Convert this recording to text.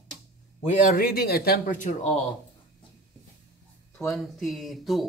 We are reading a temperature of 22.